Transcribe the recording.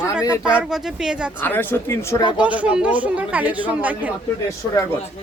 টাকা পার গজে পেয়ে যাচ্ছে। 250-300 টাকা। কত সুন্দর সুন্দর কালেকশন দেখেন। মাত্র 150 টাকা গজ।